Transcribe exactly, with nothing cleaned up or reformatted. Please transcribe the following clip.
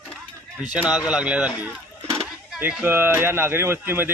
भीषण आग लागण्यात आली. एक अ, या नागरी वस्तीमध्ये.